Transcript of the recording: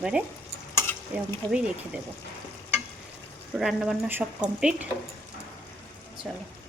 এবারে এরকমভাবেই রেখে দেবো। তো রান্নাবান্না সব কমপ্লিট, চলো।